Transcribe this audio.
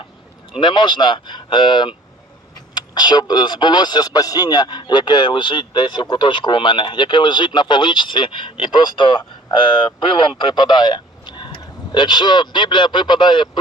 Не можна, щоб збулося спасіння, яке лежить десь у куточку у мене, яке лежить на поличці і просто пилом припадає. Якщо Біблія припадає